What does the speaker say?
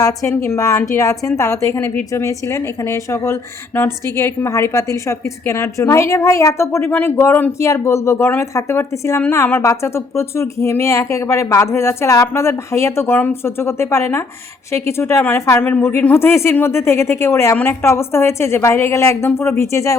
আছেন কিংবা আন্টিরা আছেন, তারা তো এখানে ভিড় জমিয়েছিলেন এখানে সকল ননস্টিকের কিংবা হাঁড়ি পাতিল সব কিছু কেনার জন্য। ভাইরে ভাই, এত পরিমাণে গরম কি আর বলবো, গরমে থাকতে পারতেছিলাম না। আমার বাচ্চা তো প্রচুর ঘেমে একেবারে বাদ হয়ে যাচ্ছে। আর আপনাদের ভাইয়া তো গরম সহ্য করতে পারে না, সে কিছুটা মানে ফার্মের মুরগির মতো এসির মধ্যে থেকে থেকে ওর এমন একটা অবস্থা হয়েছে যে বাইরে গেলে একদম পুরো ভিজে যায়।